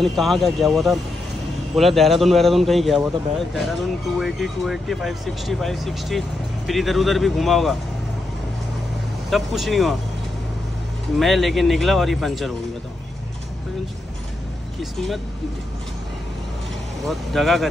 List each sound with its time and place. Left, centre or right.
0.0 s speech: centre
9.3 s speech: centre
11.1 s speech: centre
14.8 s speech: centre
17.1 s speech: centre